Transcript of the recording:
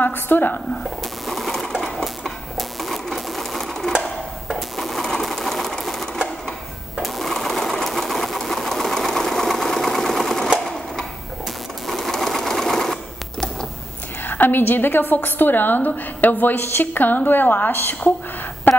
Costurando. À medida que eu for costurando, eu vou esticando o elástico para